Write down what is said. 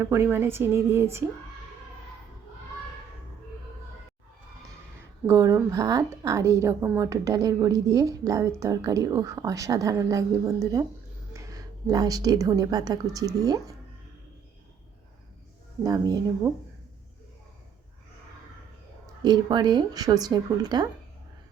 পরিমাণে চিনি দিয়েছি। গরম ভাত আর এই রকম মটর ডালের বড়ি দিয়ে লাউয়ের তরকারি, ওহ অসাধারণ লাগবে বন্ধুরা। লাস্টে ধনে পাতা কুচি দিয়ে নামিয়ে নেব। এরপরে সজনে ফুলটা।